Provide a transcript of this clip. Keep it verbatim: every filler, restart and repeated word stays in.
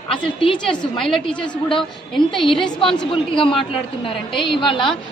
అసలు టీచర్స్, మహిళా టీచర్స్ కూడా ఎంత ఇర్రెస్పాన్సిబిలిటీగా మాట్లాడుతున్నారంటే ఇవాళ.